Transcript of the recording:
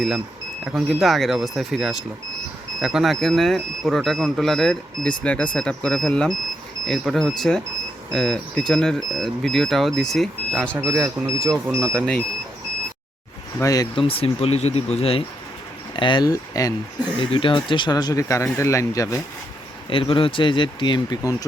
দিলাম। এখন কিন্তু আগের অবস্থায় ফিরে আসলো। এখন এখানে পুরোটা কন্ট্রোলারের ডিসপ্লেটা সেট আপ করে ফেললাম। এরপরে হচ্ছে পিছনের ভিডিওটাও দিছি। তা আশা করি আর কোনো কিছু অপূর্ণতা নেই। ভাই একদম সিম্পলি যদি বোঝাই, LN এই দুইটা হচ্ছে সরাসরি কারেন্টের লাইন যাবে। এরপরে হচ্ছে এই যে টিএমপি কন্ট্রোল।